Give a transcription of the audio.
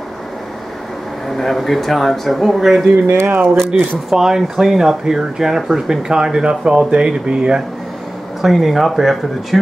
And have a good time. So what we're going to do now, we're going to do some fine cleanup here. Jennifer's been kind enough all day to be cleaning up after the chew.